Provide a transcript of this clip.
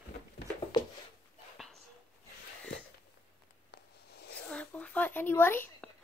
So I will fight anybody.